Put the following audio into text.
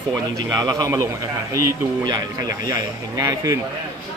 iPhone จริงๆแล้ว แล้วเข้ามาลง iPad ให้ดูใหญ่ขยายใหญ่เห็นง่ายขึ้น